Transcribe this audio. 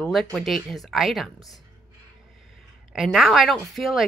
Liquidate his items. And now I don't feel like